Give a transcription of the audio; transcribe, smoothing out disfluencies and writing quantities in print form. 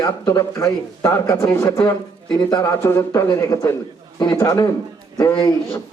আত্মরক্ষায় তার কাছে এসেছেন, তিনি তার আঁচলের তলে রেখেছেন। তিনি জানেন যে এই